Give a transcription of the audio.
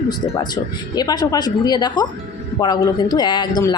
বুঝতে পারছো। এপাশ ওপাশ ঘুরিয়ে দেখো, বড়াগুলো কিন্তু একদম।